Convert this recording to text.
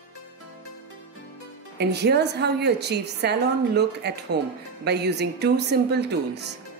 And here's how you achieve salon look at home by using two simple tools.